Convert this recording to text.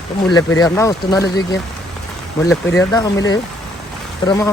മുല്ലപ്പെരിയാറിന്റെ അവസ്ഥ ഒന്ന് ആലോചിക്കുക. മുല്ലപ്പെരിയാർ ഡാമിൽ ഇത്ര.